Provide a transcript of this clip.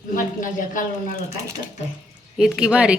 मटणाच्या कालवणाला काय करताय? इतकी भारी.